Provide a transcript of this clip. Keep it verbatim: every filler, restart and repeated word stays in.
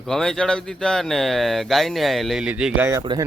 ઘઉં ચડાવી દીધા અને ગાયને લઈ લીધી. ગાય આપણે.